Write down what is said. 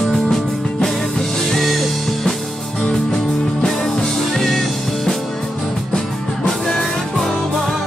Can't you see? Can't you see? One dead woman.